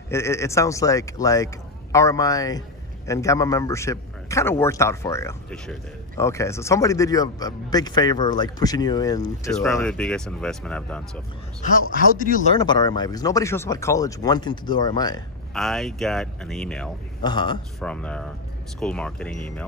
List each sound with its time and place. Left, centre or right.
0.1 s a man's voice: centre
11.9 s speech: left
12.5 s a man's voice: centre
15.5 s speech: centre
17.2 s a man's voice: centre
17.7 s speech: centre